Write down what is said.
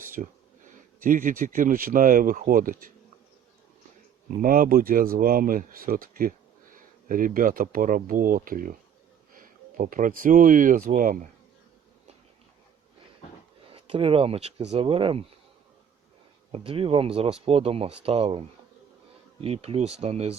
Тільки-тільки починає виходити. Мабуть, я з вами все-таки, ребята, поработаю. Попрацюю я з вами. Три рамочки заберемо, а дві вам з розплодом оставимо. І плюс на низу.